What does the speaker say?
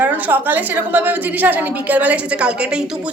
কারণ সকালে সেরকমভাবে জিনিস আসেনি, বিকেলবেলা এসেছে। কালকে একটা ইতু।